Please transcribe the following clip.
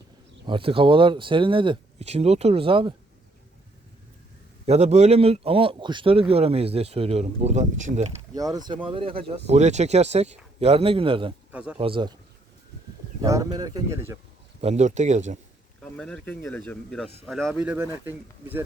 Artık havalar serinledi. İçinde otururuz abi. Ya da böyle mi ama kuşları göremeyiz diye söylüyorum. Buradan içinde. Yarın semaver yakacağız. Buraya çekersek yarın ne günlerden? Pazar. Pazar. Yarın ben erken geleceğim. Ben 4'te geleceğim. Tamam, ben erken geleceğim biraz. Ali abiyle ben erken, biz.